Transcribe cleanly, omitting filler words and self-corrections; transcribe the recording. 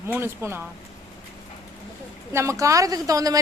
3 ஸ்பூனா? நம்ம காரத்துக்கு தகுந்த மாதிரி.